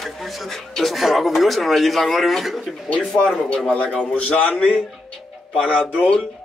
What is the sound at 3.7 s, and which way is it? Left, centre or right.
A man's voice, left.